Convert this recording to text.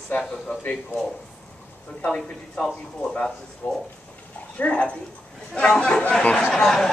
Set a big goal. So Kelly, could you tell people about this goal? Sure, happy.